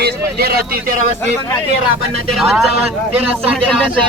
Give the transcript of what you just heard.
13 30, 13 35, 13 50, 13 55, 13 60, 13 62.